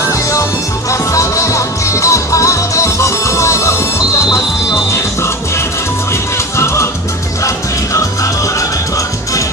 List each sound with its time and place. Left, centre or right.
0.0 s music: left
6.5 s music: left